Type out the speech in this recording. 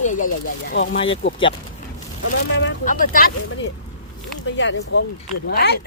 ออกมายายกบจับ เอามามามา เอาไปจัด มาดิไปญาติของเกิดไว้